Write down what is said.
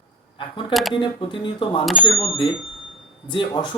এখনকার দিনে প্রতিনিয়ত মানুষের মধ্যে যে অসুখ।